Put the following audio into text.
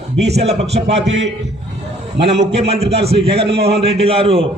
బీసీల పక్షపాతి మన ముఖ్యమంత్రి గారు శ్రీ జగన్మోహన్ రెడ్డి గారు.